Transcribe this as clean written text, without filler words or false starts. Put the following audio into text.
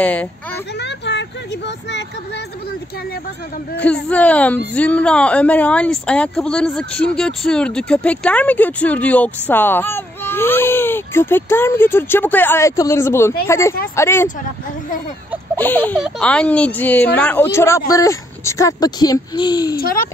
O zaman parkur gibi olsun, ayakkabılarınızı bulun dikenlere basmadan böyle. Kızım, Zümra, Ömer Halis, ayakkabılarınızı kim götürdü? Köpekler mi götürdü yoksa? Evet. Köpekler mi götürdü? Çabuk ayakkabılarınızı bulun. Hadi Teyze, ters arayın. Çoraplarını. Anneciğim, ver o çorapları çıkart bakayım. Çorap.